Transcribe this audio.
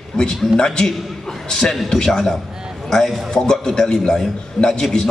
Which Najib sent to Shah Alam. I forgot to tell him lah, ya. Najib is